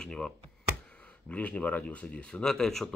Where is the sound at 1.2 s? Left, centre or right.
Left; by 2.9 s centre.